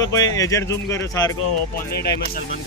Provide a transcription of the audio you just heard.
पळय हेजेर झूम कर सारको हो पोन्ने टायमार सलमान.